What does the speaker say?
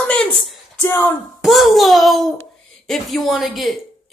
Comments down below if you want to get.